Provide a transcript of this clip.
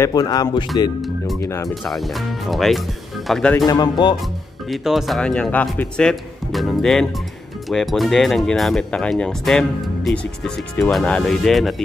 Weapon ambush din yung ginamit sa kanya. Okay? Pagdating naman po dito sa kanyang cockpit set, ganun din. Weapon din ang ginamit na kanyang stem, T6061 alloy din na.